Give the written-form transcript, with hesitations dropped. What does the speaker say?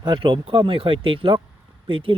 ผสมก็ไม่ค่อยติดล็อกปีที่